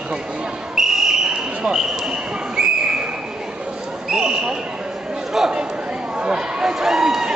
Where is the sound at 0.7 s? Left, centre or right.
Centre.